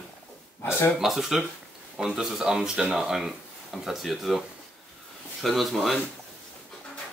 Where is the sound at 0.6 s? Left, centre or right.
Left.